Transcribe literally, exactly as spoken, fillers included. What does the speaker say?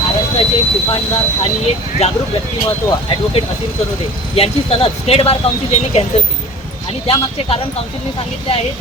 महाराष्ट्राचे एक तुफानदार आणि एक जागरूक व्यक्तिमत्व ॲडव्होकेट असीम सरोदे यांची सनद state bar council यांनी कॅन्सल केली आणि त्यामागचे कारण काउन्सिलने सांगितले आहे.